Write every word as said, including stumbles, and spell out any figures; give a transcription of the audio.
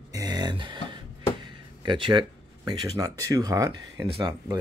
And gotta check, make sure it's not too hot, and it's not really.